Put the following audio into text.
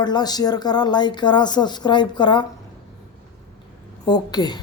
आवडला शेअर करा, लाईक करा, सबस्क्राईब करा. ओके.